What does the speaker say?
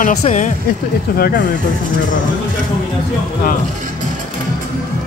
No sé, ¿eh? Esto es de acá me parece medio raro. Mucha combinación, boludo. Ah.